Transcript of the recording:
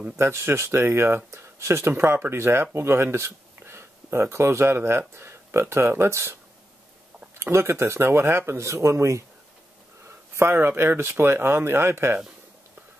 That's just a system properties app. We'll go ahead and just close out of that. But let's look at this. Now what happens when we fire up AirDisplay on the iPad?